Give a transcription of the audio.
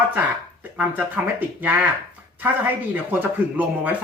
มันจะทำให้ติดยาก ถ้าจะให้ดีเนี่ยควรจะผึ่งลมเอาไว้